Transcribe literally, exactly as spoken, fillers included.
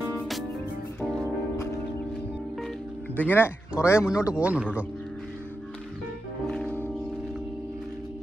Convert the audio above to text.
ഇതിങ്ങനെ കുറേ മുന്നോട്ട് പോകുന്നുണ്ട് കേട്ടോ.